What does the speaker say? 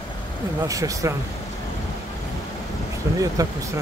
Na naše strane. Što nije tako strašno.